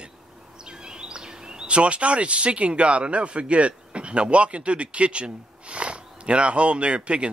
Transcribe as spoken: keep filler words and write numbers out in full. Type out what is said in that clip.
So I started seeking God. I'll never forget, I'm walking through the kitchen in our home there in Pickens.